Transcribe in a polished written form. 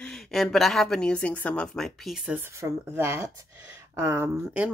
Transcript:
But I have been using some of my pieces from that in